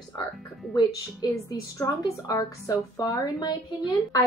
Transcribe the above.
arc, which is the strongest arc so far in my opinion.